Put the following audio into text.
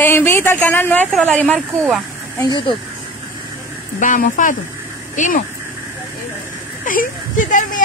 Te invito al canal nuestro, Larimar Cuba, en YouTube. Vamos, Fatu. Imo. She tell me.